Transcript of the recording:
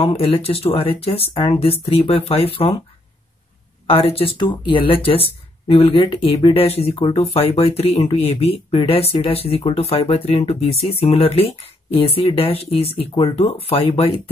LHS to RHS and this 3 by 5 from RHS to LHS, we will get AB dash is equal to 5 by 3 into AB, B dash C dash is equal to 5 by 3 into BC. Similarly, AC dash is equal to 5 by